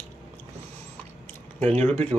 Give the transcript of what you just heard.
Я не любитель.